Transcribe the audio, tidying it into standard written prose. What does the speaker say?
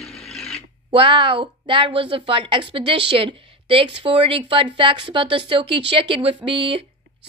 Wow, that was a fun expedition. Thanks for learning fun facts about the silky chicken with me.